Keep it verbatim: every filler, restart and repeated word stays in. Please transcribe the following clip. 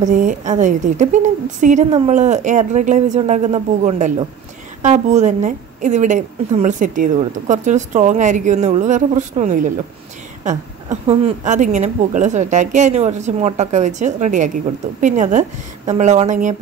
അത് അത് എഴുതിയിട്ട് പിന്നെ സ്ഥിരം നമ്മൾ air dry clay വെച്ചുണ്ടാക്കുന്ന പൂവുണ്ടല്ലോ, ആ പൂ തന്നെ ഇതിവിടെ നമ്മൾ സെറ്റ് ചെയ്ത് കൊടുത്തു. കുറച്ചുകൂടി സ്ട്രോങ് ആയിരിക്കുമെന്നേ ഉള്ളൂ, വേറെ പ്രശ്നമൊന്നുമില്ലല്ലോ. ആ അപ്പം അതിങ്ങനെ പൂക്കൾ സെറ്റാക്കി അതിന് കുറച്ച് മൊട്ടൊക്കെ വെച്ച് റെഡിയാക്കി കൊടുത്തു. പിന്നെ അത് നമ്മൾ ഉണങ്ങിയ.